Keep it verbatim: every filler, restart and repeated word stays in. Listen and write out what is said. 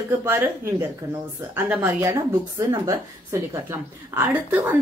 இருக்கு பாரு, இங்க இருக்கு நோஸ். அந்த மாதிரியான புக்ஸ் நம்ம சொல்லி காட்டலாம். அடுத்து வந்து.